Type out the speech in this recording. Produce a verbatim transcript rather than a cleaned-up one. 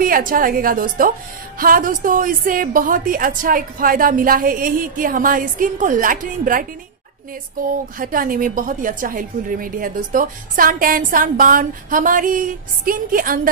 भी अच्छा लगेगा दोस्तों। हाँ दोस्तों, इससे बहुत ही अच्छा एक फायदा मिला है यही कि हमारी स्किन को लाइटनिंग, ब्राइटनिंग को हटाने में बहुत ही अच्छा हेल्पफुल रेमेडी है दोस्तों। सन tan, sun burn हमारी स्किन के अंदर।